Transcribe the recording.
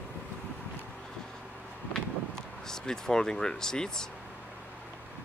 Split folding rear seats.